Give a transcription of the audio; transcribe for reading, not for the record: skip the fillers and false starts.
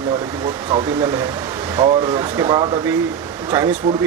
वाले की वो साउथ इंडियन है। और उसके बाद अभी चाइनीज़ फूड भी।